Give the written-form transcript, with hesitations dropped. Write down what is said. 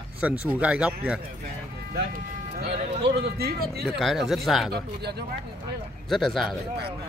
Sần sùi gai góc nhỉ. Được cái là rất già rồi. Rất là già rồi.